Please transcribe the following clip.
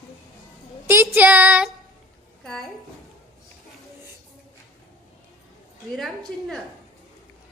Teacher. काय? विरामचिन्ह.